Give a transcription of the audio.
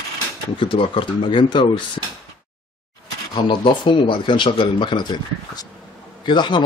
ممكن تبقى كارت الماجنتا هننضفهم وبعد كده نشغل المكنه تاني. كده إحنا.